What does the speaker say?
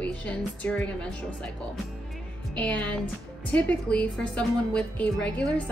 During a menstrual cycle. And typically for someone with a regular